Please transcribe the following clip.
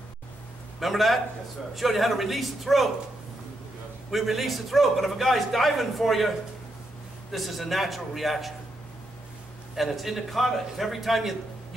Remember that? Yes, sir. Showed you how to release the throat. We release the throat, but if a guy's diving for you, this is a natural reaction. And it's in the kata. If every time you